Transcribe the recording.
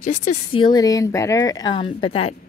just to seal it in better. But that